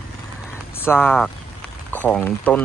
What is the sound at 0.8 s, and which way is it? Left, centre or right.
Speech, centre.